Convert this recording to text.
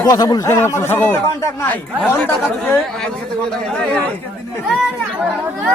কথা বলিস কেন সাগর? কন্টাক্ট নাই।